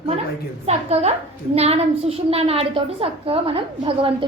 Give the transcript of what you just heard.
మనం చక్కగా జ్ఞానం సుషుమ్నా నాడితోటి చక్కగా మనం భగవంతుడు.